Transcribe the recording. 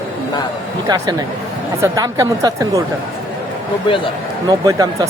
না। হিট আসে নাই। আচ্ছা, দাম কেমন চাচ্ছেন গরুটার? 90,000। 90 দাম চাচ্ছেন।